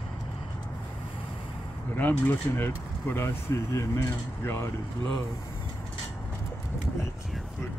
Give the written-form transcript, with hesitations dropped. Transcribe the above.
But I'm looking at what I see here now. God is love. Meets you foot.